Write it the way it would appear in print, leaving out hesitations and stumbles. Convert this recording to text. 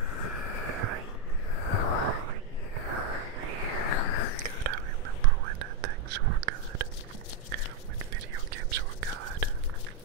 God, I remember when things were good. When video games were good.